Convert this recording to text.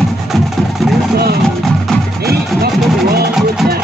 Here it comes. Ain't nothing wrong with that.